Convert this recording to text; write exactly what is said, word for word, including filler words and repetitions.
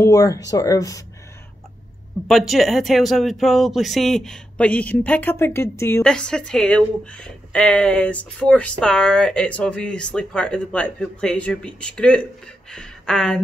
More sort of budget hotels, I would probably say, but you can pick up a good deal. This hotel is four star. It's obviously part of the Blackpool Pleasure Beach group, and